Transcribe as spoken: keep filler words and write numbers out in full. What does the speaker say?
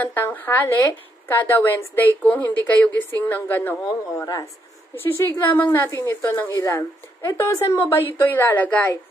Ng tanghali kada Wednesday kung hindi kayo gising ng ganoong oras. Isi-shake lamang natin ito ng ilan. Ito, saan mo ba ito ilalagay?